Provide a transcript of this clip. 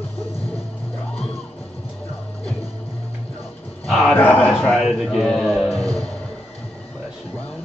Ah, damn it, I tried it again. But I should.